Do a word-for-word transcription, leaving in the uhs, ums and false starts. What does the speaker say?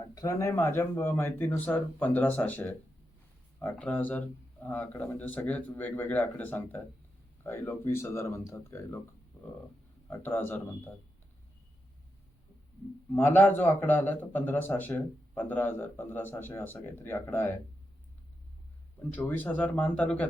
अठरा नाही, माझ्या माहितीनुसार पंधरा सहाशे आहे. अठरा हजार हा आकडा म्हणजे सगळेच वेगवेगळे आकडे सांगतात. काही लोक वीस हजार म्हणतात, काही लोक अठरा हजार म्हणतात. मला जो आकडा आला तो पंधरा सहाशे, पंधरा हजार, पंधरा सहाशे असा काहीतरी आकडा आहे. पण चोवीस हजार माण तालुक्यात.